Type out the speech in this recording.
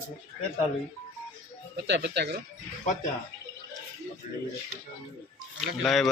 45. 50 50 કરો. 50. લાઈવ.